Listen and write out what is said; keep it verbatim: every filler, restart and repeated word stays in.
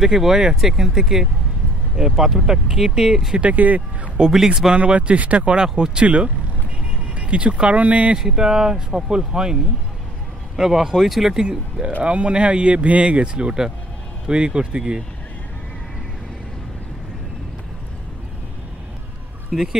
দেখে বোঝা যাচ্ছে এখান থেকে পাথরটা কেটে সেটাকে ওবেলিস্ক বানানোর চেষ্টা করা হচ্ছিল, কিছু কারণে সেটা সফল হয়নি, বা হয়েছিল ঠিক, আমার মনে হয় ইয়ে ভেঙে গেছিলো ওটা তৈরি করতে গিয়ে। দেখি।